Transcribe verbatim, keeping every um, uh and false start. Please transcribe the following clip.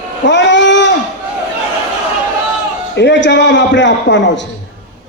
કોનો? એ જવાબ આપણે આપવાનો છે.